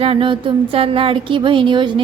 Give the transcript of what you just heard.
मित्रांनो, तुमचा लाडकी बहीण योजने.